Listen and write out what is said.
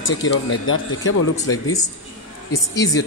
Take it off like that. The cable looks like this. It's easier.